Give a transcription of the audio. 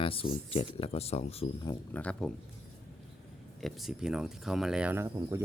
507 แล้วก็ 206 นะครับผม FC พี่น้องที่เข้ามาแล้วนะครับผมก็